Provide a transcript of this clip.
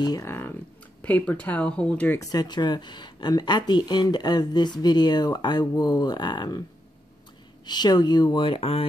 Paper towel holder, etc. At the end of this video, I will show you what I